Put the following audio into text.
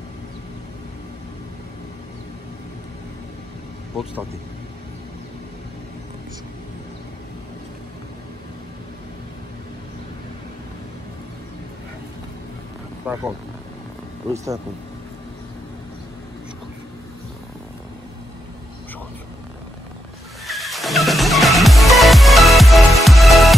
Podstaty. Stai acolo. Stai acolo.